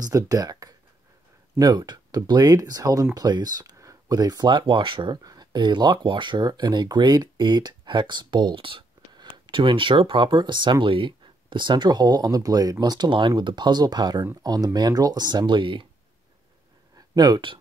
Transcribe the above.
The deck. Note, the blade is held in place with a flat washer, a lockwasher, and a grade 8 hex bolt. To ensure proper assembly, the center hole on the blade must align with the puzzle pattern on the mandrel assembly. Note,